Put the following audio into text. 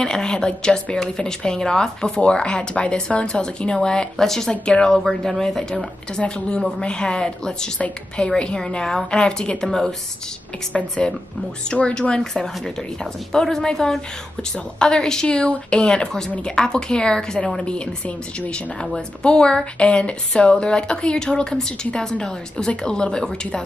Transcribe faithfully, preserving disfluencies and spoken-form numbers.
And I had like just barely finished paying it off before I had to buy this phone. So I was like, you know what? Let's just like get it all over and done with. I don't, it doesn't have to loom over my head. Let's just like pay right here and now. And I have to get the most expensive, most storage one because I have one hundred thirty thousand photos on my phone, which is a whole other issue. And of course I'm gonna get AppleCare because I don't wanna be in the same situation I was before. And so they're like, okay, your total comes to two thousand dollars. It was like a little bit over two thousand.